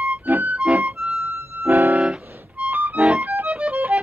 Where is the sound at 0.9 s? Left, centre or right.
Centre.